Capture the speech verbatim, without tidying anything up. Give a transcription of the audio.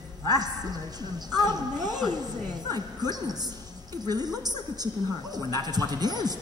Fascinating. Amazing. My goodness. It really looks like a chicken heart. Oh, and that is what it is.